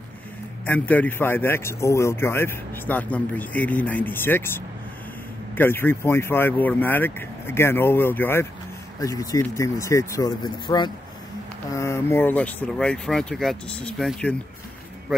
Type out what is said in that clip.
M35X all-wheel drive. Stock number is 8096. Got a 3.5 automatic. Again, all-wheel drive. As you can see, the thing was hit sort of in the front, more or less to the right front. I got the suspension right.